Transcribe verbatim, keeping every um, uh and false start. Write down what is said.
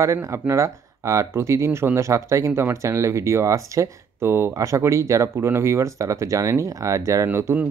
পারেন আপনারা। আর প্রতিদিন সন্ধ্যা সাতটায় কিন্তু আমার চ্যানেলে ভিডিও আসছে। তো আশা করি যারা পুরনো ভিউয়ার্স তারা তো জানেনই, আর যারা নতুন।